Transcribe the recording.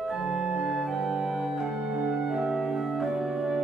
(no speech)